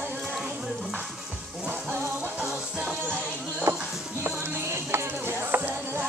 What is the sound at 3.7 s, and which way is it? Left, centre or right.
Music, right.